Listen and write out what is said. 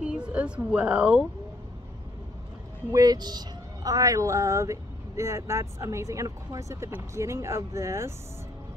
As well, which I love. That's amazing. And of course, at the beginning of this,